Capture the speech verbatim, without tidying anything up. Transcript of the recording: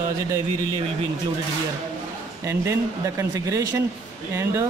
Z I V relay will be included here, and then the configuration and uh,